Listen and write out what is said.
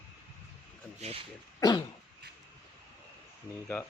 คันนี้เปลี่ยน นี่ก็